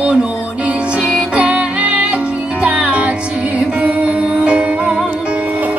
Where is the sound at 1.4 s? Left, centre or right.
Right.